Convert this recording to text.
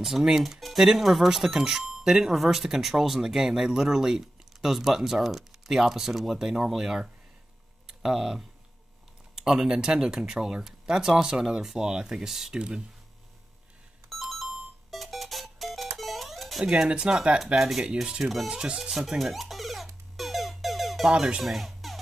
I mean, they didn't reverse the controls in the game. They literally, those buttons are the opposite of what they normally are on a Nintendo controller. That's also another flaw I think is stupid. Again, it's not that bad to get used to, but it's just something that bothers me.